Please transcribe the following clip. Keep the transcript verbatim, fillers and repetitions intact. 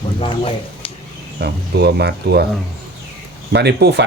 บนล่างไว้ สองตัวมาตัว มาในปูฝัน